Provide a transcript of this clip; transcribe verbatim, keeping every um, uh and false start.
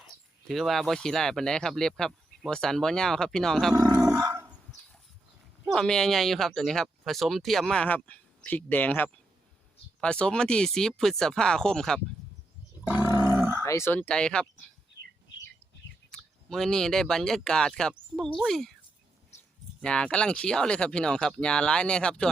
ถือว่าบ่ขี้ร้ายปานใดครับเล็บครับบ่สันบ่ยาวครับพี่น้องครับ ว่าแม่ใหญ่อยู่ครับตัวนี้ครับ ผสมเทียมมาครับพริกแดงครับ ผสมวันที่สิบพฤษภาคมครับ ใครสนใจครับ มื้อนี้ได้บรรยากาศครับโอ้ย หญ้ากำลังเขียวเลยครับพี่น้องครับหญ้าหลายเนี่ยครับช่วง